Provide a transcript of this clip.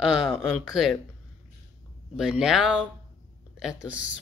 Uncut. But now, at the